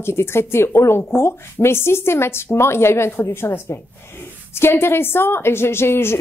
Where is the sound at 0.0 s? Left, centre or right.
Left.